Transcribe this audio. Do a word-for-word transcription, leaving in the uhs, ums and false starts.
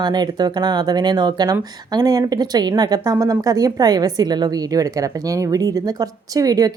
സാധനം എടുത്ത് വെക്കണം, ആദവിനെ നോക്കണം. അങ്ങനെ ഞാൻ പിന്നെ ട്രെയിനിനകത്താകുമ്പോൾ നമുക്കധികം പ്രൈവസി ഇല്ലല്ലോ വീഡിയോ എടുക്കാൻ. അപ്പം ഞാൻ ഇവിടെ ഇരുന്ന് കുറച്ച് വീഡിയോ.